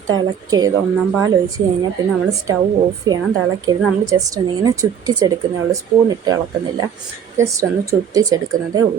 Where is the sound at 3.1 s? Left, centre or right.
Centre.